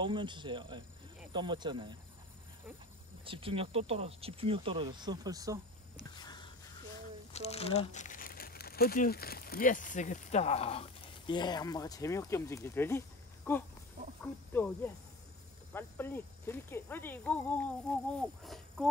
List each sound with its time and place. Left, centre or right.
0.0 s speech: centre
3.3 s speech: centre
6.1 s a sound: centre
7.3 s speech: centre